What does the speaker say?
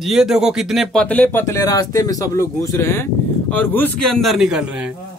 ये देखो कितने पतले पतले रास्ते में सब लोग घुस रहे हैं और घुस के अंदर निकल रहे हैं।